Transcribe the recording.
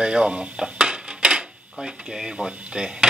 Ei oo, mutta kaikkea ei voi tehdä.